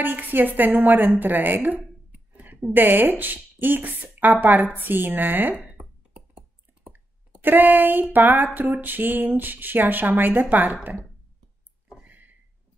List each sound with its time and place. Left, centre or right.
0.0 s speech: right
6.1 s a sound: right
7.4 s speech: right